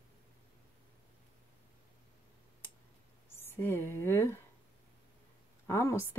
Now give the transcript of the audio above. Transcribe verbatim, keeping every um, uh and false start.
So, almost